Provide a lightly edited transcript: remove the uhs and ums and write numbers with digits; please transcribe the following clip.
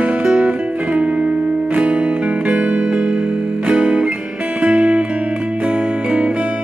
(no speech)